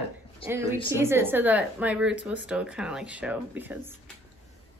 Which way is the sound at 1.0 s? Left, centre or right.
Centre.